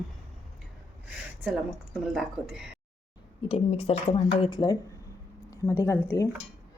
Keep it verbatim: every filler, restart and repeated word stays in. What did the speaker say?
चला मग तुम्हाला दाखवते. इथे मी मिक्सरचं भांडं घेतलं आहे, त्यामध्ये घालते.